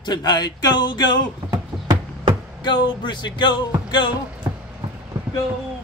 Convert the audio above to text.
Tonight. Go, go. Go, Brucey, go, go. Go.